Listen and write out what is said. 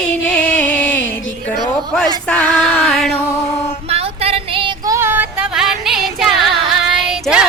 ને દીકરો પસ્તાણો. માવતરને ગોતવાને જાય.